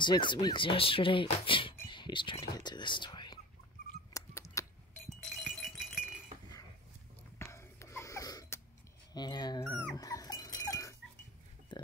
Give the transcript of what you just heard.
6 weeks yesterday. He's trying to get to this toy. And the